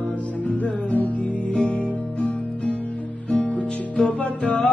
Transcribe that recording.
जिंदगी, कुछ तो बता।